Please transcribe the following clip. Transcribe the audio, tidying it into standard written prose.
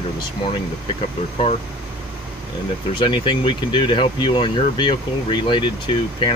This morning to pick up their car. And if there's anything we can do to help you on your vehicle related to Pan